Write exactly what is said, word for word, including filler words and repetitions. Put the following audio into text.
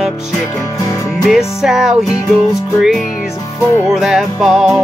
Up chicken. Miss how he goes crazy for that ball.